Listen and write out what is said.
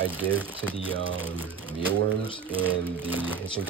I give to the mealworms and the hitching.